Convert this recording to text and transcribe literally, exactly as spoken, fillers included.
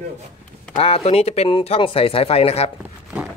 อ่าตัวนี้จะเป็นช่องใส่สายไฟนะครับ